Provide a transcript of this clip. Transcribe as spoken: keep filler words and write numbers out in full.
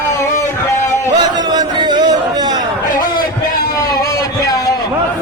होश में आओ. महसूल मंत्री होश में आओ. होश में आओ, होश में आओ.